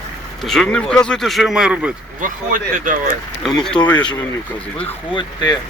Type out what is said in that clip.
Та що ви мені вказуєте, що я маю робити? Виходьте давай. А ну хто ви є, що ви мені вказуєте? Виходьте.